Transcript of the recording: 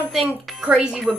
Something crazy would